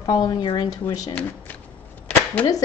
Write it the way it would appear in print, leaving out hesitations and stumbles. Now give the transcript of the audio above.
Following your intuition. What is